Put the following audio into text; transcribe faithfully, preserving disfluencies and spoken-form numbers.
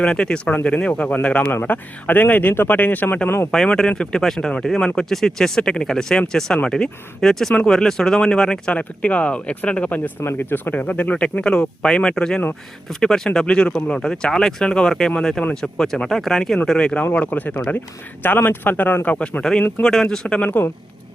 అయితే తీసుకోవడం జరిగింది ఒక వంద గ్రాములు అనమాట. అదేవిధంగా దీంతో పాటు ఏం చేసామంటే మనం పైమెట్రిన్ ఫిఫ్టీ పర్సెంట్ అనమాట. ఇది మనకు వచ్చేసి chess technical, same chess అనమాట. ఇది ఇది వచ్చేసి మనకు వరిలో సుడిదోమ నివారణకి చాలా ఎఫెక్టివ్గా, ఎక్సలెంట్గా పనిచేస్తుంది మనకి చూసుకుంటే కనుక. దీంట్లో technical pymetrozine fifty percent W G రూపంలో ఉంటుంది. చాలా ఎక్సలెంట్గా వర్క్ అయ్యే మందు అయితే మనం చెప్పుకోవచ్చు అనమాట. ఎకరానికి నూట ఇరవై గ్రాములు వాడుకోవాల్సి అయితే ఉంటుంది. చాలా మంచి ఫలితాలు రావడానికి అవకాశం ఉంటుంది. ఇంకోటి కానీ చూసుకుంటే మనకు.